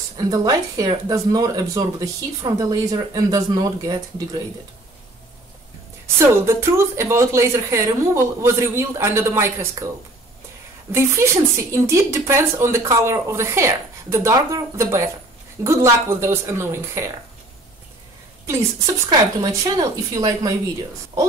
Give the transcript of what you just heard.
And the light hair does not absorb the heat from the laser and does not get degraded. So, the truth about laser hair removal was revealed under the microscope. The efficiency indeed depends on the color of the hair. The darker, the better. Good luck with those annoying hair. Please subscribe to my channel if you like my videos.